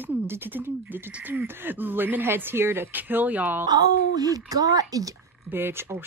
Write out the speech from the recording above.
Lemonhead's here to kill y'all. Oh, he got... Bitch. Oh,